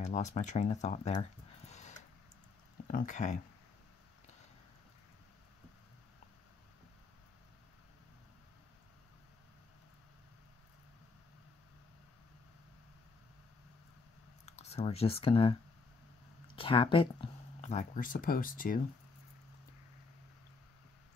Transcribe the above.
I lost my train of thought there. Okay. So we're just going to cap it like we're supposed to.